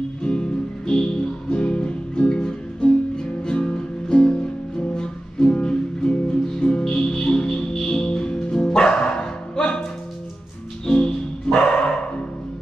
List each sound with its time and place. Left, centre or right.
0.2 s music: left
10.9 s music: left
11.5 s dog: left